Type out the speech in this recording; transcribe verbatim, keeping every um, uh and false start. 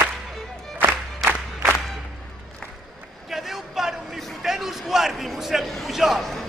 Que Déu Pare Omnipotent us guardi, mossèn Pujol.